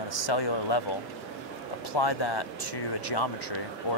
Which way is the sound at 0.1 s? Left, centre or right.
Left.